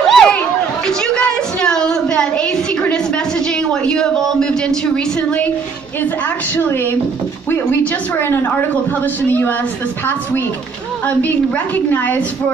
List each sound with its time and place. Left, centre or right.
0.0 s a sound: centre
6.5 s a woman's voice: left
8.2 s a woman's voice: left
11.1 s a woman's voice: left